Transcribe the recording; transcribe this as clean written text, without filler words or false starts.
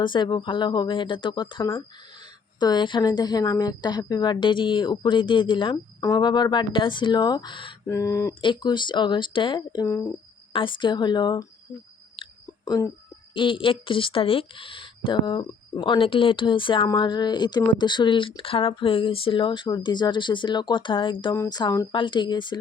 চাইবো ভালো হবে, এটা তো কথা না। তো এখানে দেখেন আমি একটা হ্যাপি বার্থডে উপরে দিয়ে দিলাম। আমার বাবার বার্থডে ছিল 21 অগস্টে, আজকে হলো এই 31 তারিখ। তো অনেক লেট হয়েছে, আমার ইতিমধ্যে শরীর খারাপ হয়ে গেছিলো, সর্দি জ্বর এসেছিলো, কথা একদম সাউন্ড পাল্টে গিয়েছিলো।